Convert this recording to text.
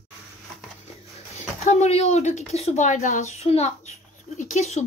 Hamuru yoğurduk. 2 su bardağı 2 su